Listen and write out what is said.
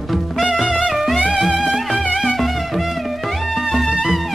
(no speech)